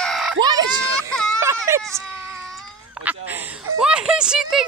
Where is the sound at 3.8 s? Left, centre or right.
Centre.